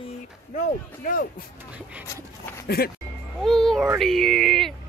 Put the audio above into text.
No, no. Lordy.